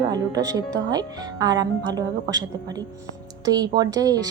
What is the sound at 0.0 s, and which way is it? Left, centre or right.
Speech, centre.